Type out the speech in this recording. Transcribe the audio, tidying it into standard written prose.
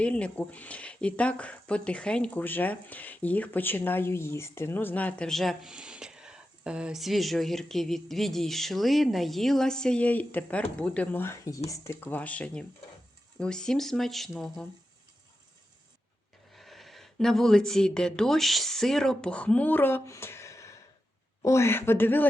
Холодильнику. І так потихеньку вже їх починаю їсти. Ну, знаєте, вже свіжі огірки відійшли, наїлася я, і тепер будемо їсти квашені. Усім смачного! На вулиці йде дощ, сиро, похмуро. Ой, подивилася.